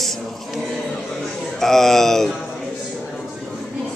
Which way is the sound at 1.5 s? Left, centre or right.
Centre.